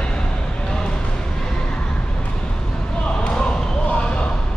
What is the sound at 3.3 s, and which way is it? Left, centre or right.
Basketball bounce, left.